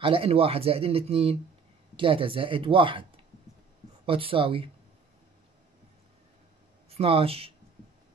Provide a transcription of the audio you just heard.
على N 1 زائد N 2 3 زائد 1، وتساوي 12.